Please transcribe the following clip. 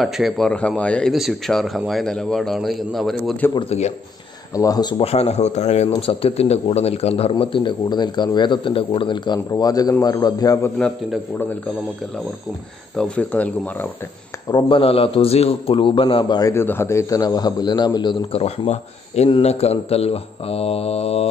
ആക്ഷേപാർഹമായ, ഇത് ശിക്ഷാർഹമായ നിലപാടാണ് എന്ന് അവരെ ബോധ്യപ്പെടുത്തുകയാണ്. അള്ളാഹു സുബ്ഹാനഹു വ തആല എന്നും സത്യത്തിന്റെ കൂടെ നിൽക്കാൻ, ധർമ്മത്തിന്റെ കൂടെ നിൽക്കാൻ, വേദത്തിന്റെ കൂടെ നിൽക്കാൻ, പ്രവാചകന്മാരുടെ അധ്യാപനത്തിന്റെ കൂടെ നിൽക്കാൻ നമുക്കെല്ലാവർക്കും തൗഫീഖ് നൽകുമാറാവട്ടെ. റബ്ബനാ ലാ തുസിഗ് ഖുലൂബനാ ബഅദ ഇദ് ഹദൈതനാ വഹബ് ലനാ മിൻ ലദുൻക റഹ്മ ഇന്നക അൻതൽ വഹ്ഹാബ്.